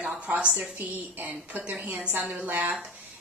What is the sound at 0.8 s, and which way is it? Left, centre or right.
A woman's voice, right.